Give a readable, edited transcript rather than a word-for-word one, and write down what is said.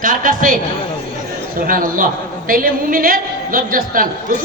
কার কাছে? সুবহানাল্লাহ। তাইলে মুমিনের লজ্জাস্থান।